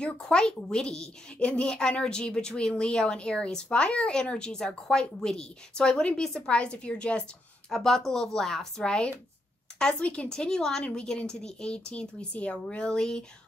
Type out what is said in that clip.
You're quite witty in the energy between Leo and Aries. Fire energies are quite witty. So I wouldn't be surprised if you're just a buckle of laughs, right? As we continue on and we get into the 18th, we see a really